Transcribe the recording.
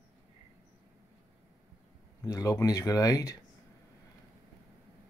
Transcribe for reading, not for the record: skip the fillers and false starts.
Lobbing his grenade.